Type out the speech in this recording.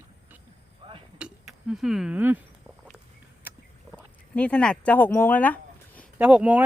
อื้อหือ นี่ขนาดจะ6 โมงแล้วนะ จะ6 โมง